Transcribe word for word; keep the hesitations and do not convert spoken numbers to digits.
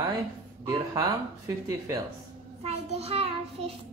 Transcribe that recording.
Five dirham fifty fils. Five dirham fifty.